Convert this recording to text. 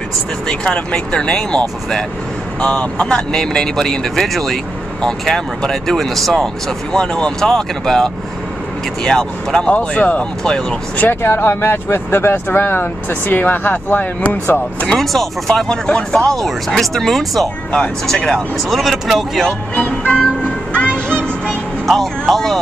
That they kind of make their name off of that. I'm not naming anybody individually on camera, but I do in the song. So if you want to know who I'm talking about, get the album. But I'm gonna play a little thing. Check out our match with the best around to see my high flying moonsault. The moonsault for 501 followers, Mr. Moonsault. All right, so check it out. It's a little bit of Pinocchio. I'll